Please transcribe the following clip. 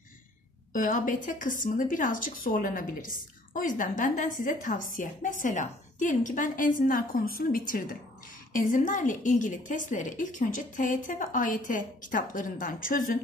ÖABT kısmını birazcık zorlanabiliriz. O yüzden benden size tavsiye. Mesela diyelim ki ben enzimler konusunu bitirdim. Enzimlerle ilgili testleri ilk önce TYT ve AYT kitaplarından çözün.